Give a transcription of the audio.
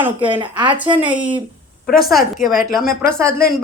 કહેવાય ને આ છે ને એ પ્રસાદ કહેવાય. એટલે અમે પ્રસાદ લઈને.